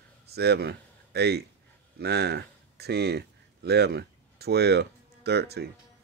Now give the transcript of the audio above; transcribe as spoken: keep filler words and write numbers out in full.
seven, eight, nine, ten, eleven, twelve, thirteen.